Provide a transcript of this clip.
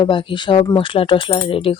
বাকি সব মশলা টশলা রেডি।